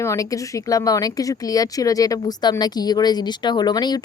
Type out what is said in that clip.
অনেক কিছু শিখলাম বা অনেক কিছু ক্লিয়ার ছিল যে এটা বুঝতাম না কী করে জিনিসটা হলো, মানে।